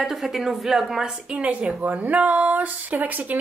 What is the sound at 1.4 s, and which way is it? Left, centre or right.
Speech, right.